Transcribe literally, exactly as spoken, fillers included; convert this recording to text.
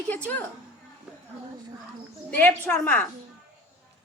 লিখেছো? দেব শর্মা।